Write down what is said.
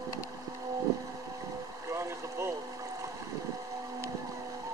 Strong as a bull.